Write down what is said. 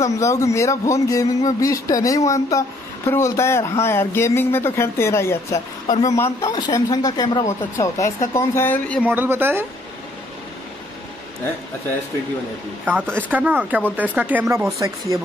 समझाऊँ कि मेरा फ़ोन गेमिंग में बीस्ट है, नहीं मानता। फिर बोलता है यार हाँ यार गेमिंग में तो खैर तेरा ही अच्छा है। और मैं मानता हूँ सैमसंग का कैमरा बहुत अच्छा होता है। इसका कौन सा है ये मॉडल बताए? अच्छा S21 FE। हाँ तो इसका ना क्या बोलते हैं, इसका कैमरा बहुत सेक्सी है।